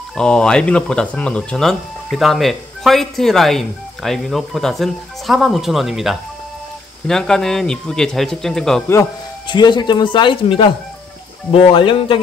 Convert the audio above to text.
알비노 four dot 35,000원, 그 다음에 white line albino four dot은 45,000원입니다. 분양가는 이쁘게 잘 책정된 것 같고요. 주의하실 점은 사이즈입니다. 뭐 알량장에.